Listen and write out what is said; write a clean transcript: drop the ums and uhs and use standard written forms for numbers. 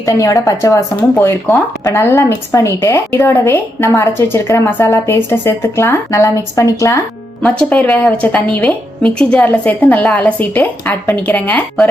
தண்ணியோட பச்சை வாசமும் போயிருக்கும். இப்ப நல்லா மிக்ஸ் பண்ணிட்டு இதோடவே நம்ம அரைச்சி வச்சிருக்கிற மசாலா பேஸ்ட்டை சேர்த்துக்கலாம். நல்லா மிக்ஸ் பண்ணிக்கலாம். மொச்சப்பயிர் வேக வச்ச தண்ணியவே மிக்சி ஜார்ல சேர்த்து நல்லா அலசிட்டு ஆட் பண்ணிக்கிறேங்க. ஒரு